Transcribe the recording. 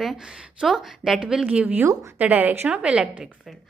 हैं। So that will give you the direction of electric field.